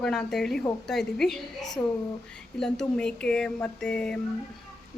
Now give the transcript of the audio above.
ಹೋಗೋಣ ಅಂತ ಹೇಳಿ ಹೋಗ್ತಾ ಇದ್ದೀವಿ. ಸೊ ಇಲ್ಲಂತೂ ಮೇಕೆ ಮತ್ತು.